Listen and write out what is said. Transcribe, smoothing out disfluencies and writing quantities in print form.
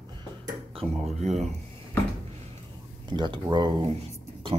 Come over here. We got the road. Come.